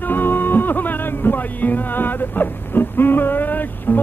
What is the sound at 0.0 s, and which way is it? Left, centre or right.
Music, left.